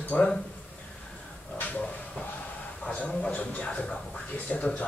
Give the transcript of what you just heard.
거는 뭐 가정과 존재하든가 뭐 그렇게 했어도.